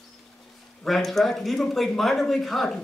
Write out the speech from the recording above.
ran track, and even played minor league hockey.